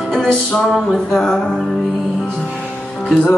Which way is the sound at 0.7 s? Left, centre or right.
Centre.